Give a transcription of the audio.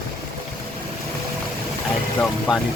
একদম পানি।